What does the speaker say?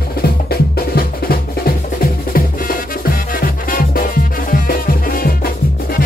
(no speech)